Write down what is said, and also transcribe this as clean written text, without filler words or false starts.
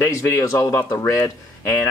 Today's video is all about the red, and